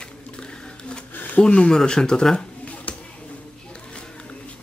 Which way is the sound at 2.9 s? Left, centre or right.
Left.